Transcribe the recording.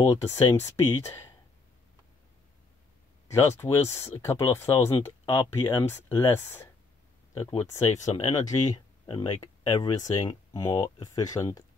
Hold the same speed, just with a couple of thousand RPMs less. That would save some energy and make everything more efficient.